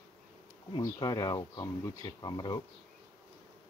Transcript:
Cu mâncarea o cam duce cam rău.